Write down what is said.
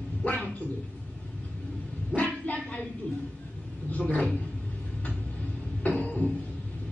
Wala hakusogea, nafsi yake haimtumi kukusogelea.